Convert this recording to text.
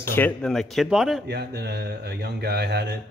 Then the kid bought it? Yeah, then a young guy had it.